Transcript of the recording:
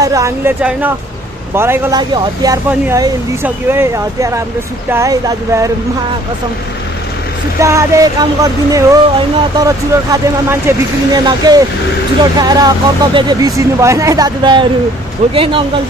हामीले चाहिँ होइन भराइको लागि हतियार पनि है लिइसक्यो है। हतियार हाम्रो सुट्टा है दाजुभाइहरू, महाकसम सुट्टा खाँदै काम गरिदिने हो होइन, तर चुरोट खाँदैमा मान्छे बिग्रिँदैन के, चुरोट खाएर कर्तव्य चाहिँ बिर्सिनु भएन है दाजुभाइहरू, हो कि होइन अङ्कल?